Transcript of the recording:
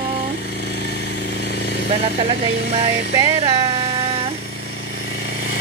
Iba na talaga yung may pera.